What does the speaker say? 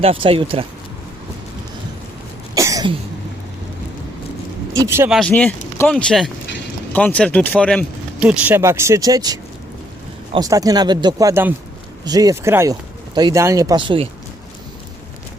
Dawca jutra. I przeważnie kończę koncert utworem Tu trzeba krzyczeć. Ostatnio nawet dokładam Żyję w kraju. To idealnie pasuje.